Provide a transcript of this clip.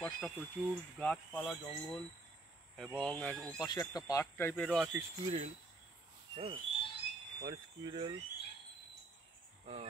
পাশটা প্রচুর গাছপালা, জঙ্গল, এবং ওপাশে একটা পার্ক টাইপেরও আছে, স্কুইরেল। হ্যাঁ, স্কুইরেল।